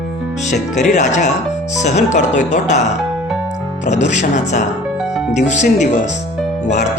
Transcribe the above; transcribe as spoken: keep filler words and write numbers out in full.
शेतकरी राजा सहन करतोय तोटा, प्रदूषणाचा दिवसेंदिवस वाढतो.